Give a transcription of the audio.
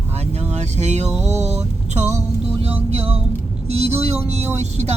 안녕하세요. 정도령 겸 이도영이올시다.